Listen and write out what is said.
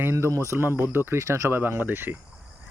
হিন্দু, মুসলমান, বৌদ্ধ, খ্রিস্টান সবাই বাংলাদেশি।